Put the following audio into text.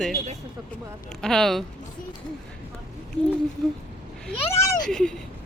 হ্যাঁ।